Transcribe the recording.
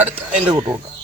അടുത്ത അതിന്റെ കൂട്ട് കൊടുക്കാം.